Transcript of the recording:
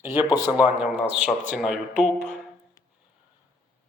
Є посилання в нас в шапці на YouTube.